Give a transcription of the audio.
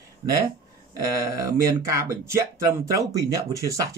ណា មានការបញ្ជាក់ត្រឹមត្រូវពីអ្នកវិទ្យាសាស្ត្រ។